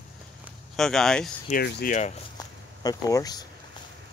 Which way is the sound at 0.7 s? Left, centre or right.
Centre.